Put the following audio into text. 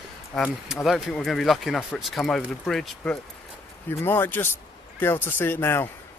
I don't think we're going to be lucky enough for it to come over the bridge, but you might just be able to see it now.